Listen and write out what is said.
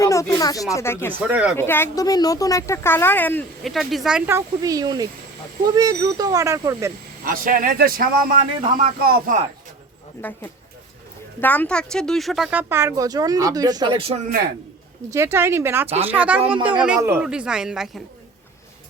নতুন আসছে দেখেন, 200 টাকা গজ। এটা একদমই নতুন একটা কালার এন্ড এটা ডিজাইনটাও খুবই ইউনিক। খুবই দ্রুত অর্ডার করবেন। আসেন, এই যে শ্যামা মানি ধামাকা অফার। দেখেন, দাম থাকছে 200 টাকা পার গজ, অনলি 200। আপডেট কালেকশন নেন। যেটাই নেবেন আজকে। সাদার দামে কম, মধ্যে মানে ভালো। অনেকগুলো ডিজাইন দেখেন।